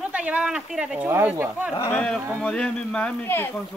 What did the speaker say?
Fruta llevaban las tiras de churro de este corte. Pero como dije mi mami que con su